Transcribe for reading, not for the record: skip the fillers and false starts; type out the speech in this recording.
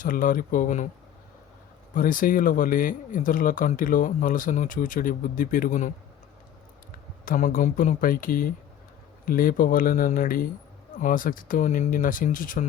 చల్లారిపోవును. పరిసయ్యుల వలె ఇతరుల కంటిలో నలుసును చూచెడి బుద్ధి పెరుగును. తమ గుంపును పైకి లేపవలెననడి ఆసక్తితో నిండి నశించుచున్న.